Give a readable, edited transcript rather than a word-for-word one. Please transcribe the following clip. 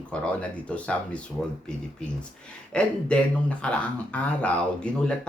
Corona dito sa Miss World Philippines. And then, nung nakaraang araw, ginulat